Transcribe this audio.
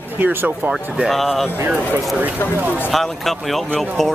Here so far today? Beer in Costa Rica. Highland Company Oatmeal Porter.